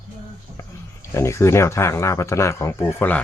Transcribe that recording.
อันนี้คือแนวทางลาวพัฒนาของปู่โคราช